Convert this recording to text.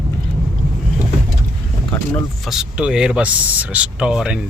Kurnool first air bus restaurant.